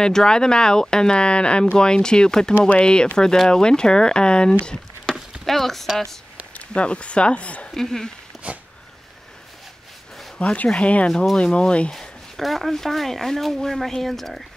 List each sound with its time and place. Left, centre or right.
0.0 s speech: centre
5.1 s a sound: centre
6.7 s speech: left
7.7 s speech: centre
8.4 s dog: right
10.5 s speech: left
11.9 s speech: centre